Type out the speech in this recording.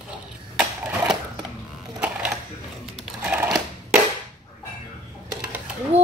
Whoa.